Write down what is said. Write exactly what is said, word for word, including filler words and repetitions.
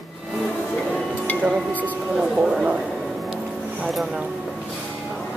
I don't know if he's supposed to put on a bowl or not. I don't know.